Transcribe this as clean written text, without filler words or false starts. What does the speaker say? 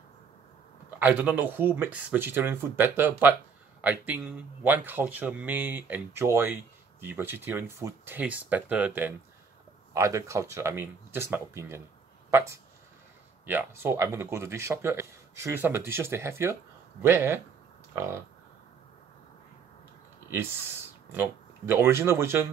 I do not know who makes vegetarian food better, but I think one culture may enjoy the vegetarian food taste better than other culture. I mean, just my opinion. But yeah, so I'm going to go to this shop here and show you some of the dishes they have here, where is the original version.